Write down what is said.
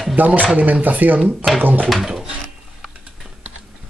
Damos alimentación al conjunto.